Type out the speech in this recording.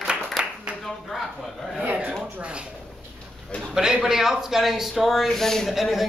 This is a don't drop one, right? Okay. Yeah, don't drop it. But anybody else got any stories, anything?